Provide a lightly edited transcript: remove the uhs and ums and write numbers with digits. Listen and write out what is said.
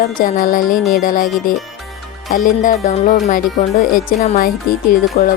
ಚಾನಲ್ನಲ್ಲಿ ನೀಡಲಾಗಿದೆ. ಅಲ್ಲಿಂದ ಡೌನ್ಲೋಡ್ ಮಾಡಿಕೊಂಡು ಹೆಚ್ಚಿನ ಮಾಹಿತಿ ತಿಳಿದುಕೊಳ್ಳಬಹುದು.